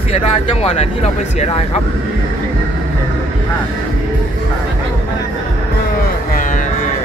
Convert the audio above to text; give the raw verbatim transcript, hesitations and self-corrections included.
เสียดายจังหวะไหนที่เราไปเสียดายครับ พลาด เออ